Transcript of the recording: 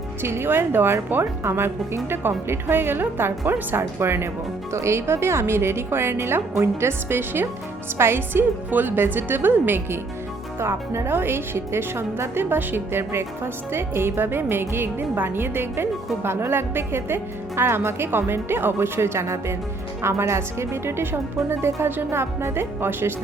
Chilli oil দেওয়ার পর আমার কুকিংটা কমপ্লিট হয়ে গেল, তারপর সার্ভ করে নেব। তো এইভাবে আমি রেডি করে নিলাম winter special spicy full vegetable Maggi. তো আপনারাও এই শীতের সন্ধ্যাতে বা শীতের ব্রেকফাস্টে এইভাবে ম্যাগি একদিন বানিয়ে দেখবেন, খুব ভালো লাগবে খেতে। আর আমাকে কমেন্টে অবশ্যই জানাবেন। আমার আজকের ভিডিওটি সম্পূর্ণ দেখার জন্য আপনাদের অশেষ।